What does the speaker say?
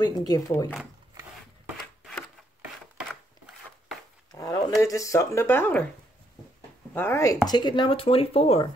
We can get for you. I don't know, there's just something about her. All right, ticket number 24.